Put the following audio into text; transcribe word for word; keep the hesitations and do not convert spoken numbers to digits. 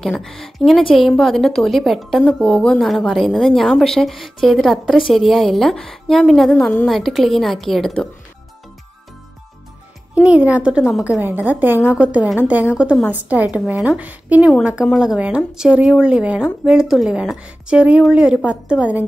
ഇങ്ങനെ ചെയ്യുമ്പോൾ അതിന്റെ തൊലി പെട്ടെന്ന് പോകുമെന്നാണ് പറയുന്നത്. ഞാൻ പക്ഷേ ചെയ്തിട്ട് അത്ര ശരിയായില്ല. ഞാൻ പിന്നെ അത് നന്നായിട്ട് ക്ലീൻ ആക്കിയെടുത്തു. ഇനി ഇതിനകത്തോട്ട് നമുക്ക് വേണ്ടത് തേങ്ങാക്കൊത്ത് വേണം. തേങ്ങാക്കൊത്ത് മസ്റ്റായിട്ടും വേണം. പിന്നെ ഉണക്കമുളക് വേണം, ചെറിയ ഉള്ളി വേണം, വെളുത്തുള്ളി വേണം. ചെറിയ ഉള്ളി ഒരു പത്ത് പതിനഞ്ച്.